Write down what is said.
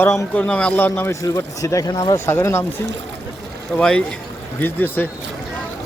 পরম করুণাময় আল্লাহর নামে শুরু করতেছি। দেখেন আমরা সাগরে নামছি, সবাই ভিজ দিচ্ছে।